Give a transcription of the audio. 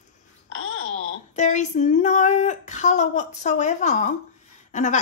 Oh. There is no colour whatsoever. And I've